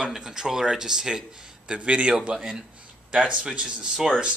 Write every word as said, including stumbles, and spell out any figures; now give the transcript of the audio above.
On the controller, I just hit the video button. That switches the source.